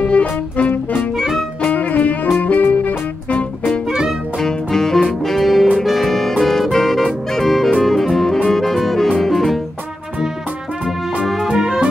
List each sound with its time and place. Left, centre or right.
0.0 s music: left
4.4 s music: centre
9.2 s saxophone: centre
11.5 s music: centre